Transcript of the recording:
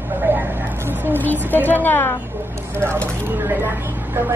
Busy busy ka dyan ah.